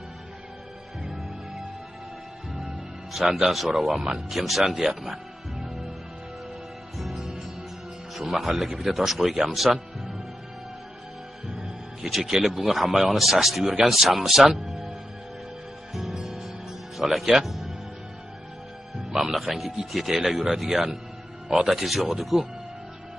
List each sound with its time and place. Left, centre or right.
3.1 s a man's voice: centre
7.0 s music: centre
8.1 s speech: centre
11.4 s music: centre
12.2 s speech: centre
12.4 s speech: centre
15.9 s music: centre
16.9 s speech: centre
18.9 s speech: centre